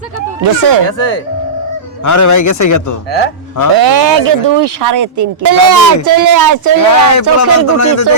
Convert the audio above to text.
গেছে। আরে ভাই গেছে গে তো। 1 2 3.5 চলে আয়, চলে আয়, চলে আয়, চোখের গুটি।